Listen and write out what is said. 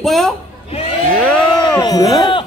예뻐요? 예. 그래?